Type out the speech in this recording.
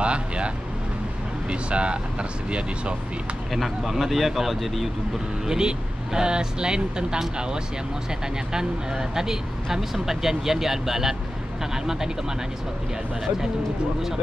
Ya bisa tersedia di Shopee. Enak banget ya kalau jadi YouTuber. Jadi selain tentang kaos yang mau saya tanyakan, tadi kami sempat janjian di Albalad. Kang Alman tadi kemana aja sewaktu di Albalad? Saya tunggu-tunggu sampai.